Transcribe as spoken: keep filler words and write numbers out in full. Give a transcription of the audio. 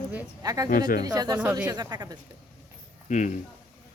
এক একজনের আচ্ছা। তিরিশ হাজার চল্লিশ হাজার টাকা বেচবে। হুম।